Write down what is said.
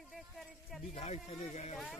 विधायक चले गए।